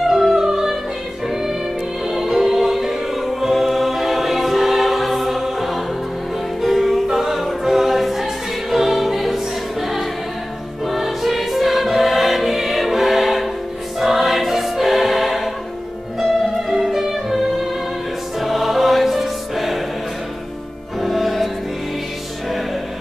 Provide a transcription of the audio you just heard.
Only dreaming. A whole new world, Every turn a surprise. A newfound rise. Every moment better. I'll chase them anywhere. There's time to spare. There's time to spare. Let me share.